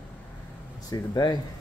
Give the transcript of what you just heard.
See the bay.